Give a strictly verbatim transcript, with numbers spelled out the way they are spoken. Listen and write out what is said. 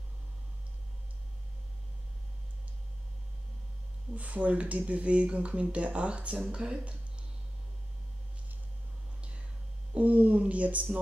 Folgt die Bewegung mit der Achtsamkeit. Und jetzt noch.